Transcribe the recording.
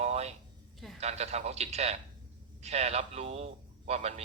อย ค่ะ การกระทำของจิตแค่รับรู้ว่ามันมี